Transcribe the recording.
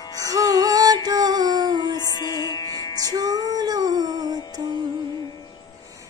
होठों से छू लो तुम।